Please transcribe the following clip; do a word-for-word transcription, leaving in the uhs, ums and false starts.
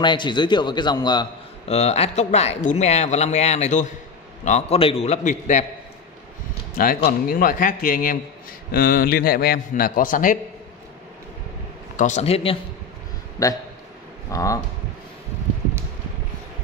Nay chỉ giới thiệu về cái dòng uh, át cốc đại bốn mươi A và năm mươi A này thôi. Nó có đầy đủ lắp bịt đẹp. Đấy, còn những loại khác thì anh em uh, liên hệ với em là có sẵn hết. Có sẵn hết nhé. Đây. Đó.